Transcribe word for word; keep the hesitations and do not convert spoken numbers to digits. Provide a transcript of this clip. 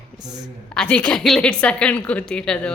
ಅದಕ್ಕೆ ಲೈಟ್ಸ್ ಹಾಕೊಂಡು ಕೂತಿರೋದು.